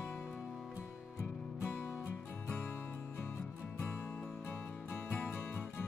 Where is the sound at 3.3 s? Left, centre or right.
Left.